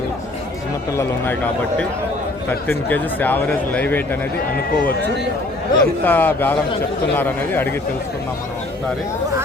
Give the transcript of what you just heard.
చిన్నపిల్లలు ఉన్నాయి కాబట్టి 13 kgs average live weight అనేది అనుకోవచ్చు. ఎంత బేరం చెప్తున్నారు అనేది అడిగి తెలుసుకుందాం మనం ఒకసారి.